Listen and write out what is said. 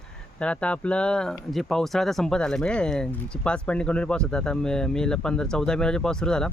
तर आता आपलं जे पावसाळा आता संपत आला, म्हणजे जे 5 पाणी कंटिन्यू पाऊस होता, आता मेला 15-14 मेला जे पाऊस सुरू झाला.